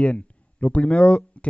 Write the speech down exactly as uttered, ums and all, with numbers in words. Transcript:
Bien, lo primero que